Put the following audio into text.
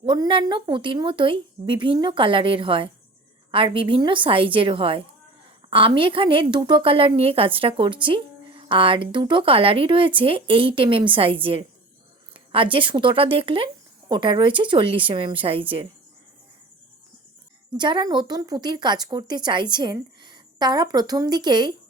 অন্যান্য পুঁতির মতোই বিভিন্ন কালারের হয় আর বিভিন্ন সাইজের হয়। আমি এখানে দুটো কালার নিয়ে কাজটা করছি, আর দুটো কালারই রয়েছে 8 mm সাইজের। আর যে সুতোটা দেখলেন ওটা রয়েছে 40 mm সাইজের। যারা নতুন পুঁতির কাজ করতে চাইছেন তারা প্রথম দিকেই